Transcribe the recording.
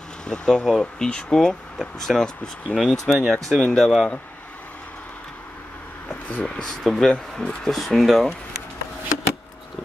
Do toho plíšku, tak už se nám spustí. No nicméně, jak se vyndává, a to, jestli to bude, bych to sundal.